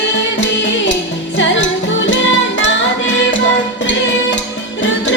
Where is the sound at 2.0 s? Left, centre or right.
Left.